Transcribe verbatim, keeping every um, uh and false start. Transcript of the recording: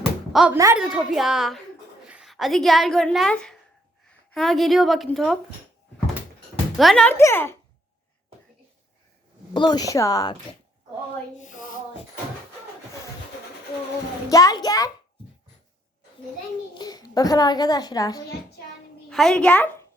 Hop, nerede top ya? Hadi gel gönder. Ha, geliyor bakın top. Lan nerede? Ula uşak. Gol gol. Gel gel. Neden geliyor? Bakın arkadaşlar. Gol atacağını biliyorum. Hayır, gel.